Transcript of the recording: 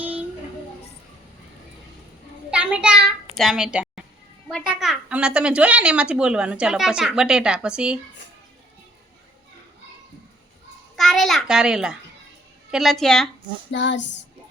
ટામેટા. ટામેટા. બટાકા. હમણાં તમે જોયા ને, એમાંથી બોલવાનું. ચલો, પછી? બટાટા. બટેટા, પછી? કારેલા. કારેલા. કેટલા થયા? 10.